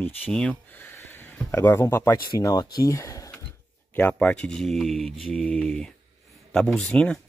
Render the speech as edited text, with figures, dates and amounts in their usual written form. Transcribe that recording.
Bonitinho. Agora vamos para a parte final aqui, que é a parte da buzina.